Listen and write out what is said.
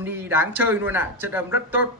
Đi đáng chơi luôn ạ, chất âm rất tốt.